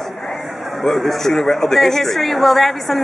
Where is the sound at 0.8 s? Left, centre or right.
Centre.